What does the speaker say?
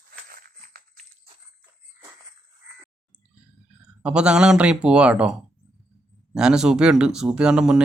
അപ്പോൾ ഞങ്ങൾ കണ്ടിറങ്ങി പോവാ കേട്ടോ. ഞാൻ സൂപ്പിയുണ്ട്. സൂപ്പി കണ്ട മുന്നേ.